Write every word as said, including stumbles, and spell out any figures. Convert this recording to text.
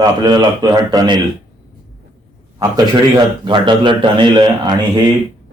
आपल्याला लागतोय हा टनेल. हा कशेडी घाट घाटातला टनेल आहे आणि हे.